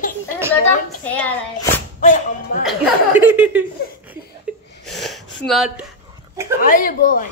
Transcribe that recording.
There's a lot of hair. Oi, අම්මා. It's not. ආයුබෝවන්.